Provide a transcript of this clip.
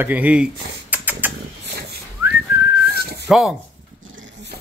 Heat. Kong.